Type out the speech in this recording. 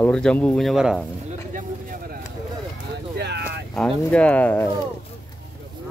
Alur jambu punya barang. Alur jambu punya barang. Anjay. Anjay.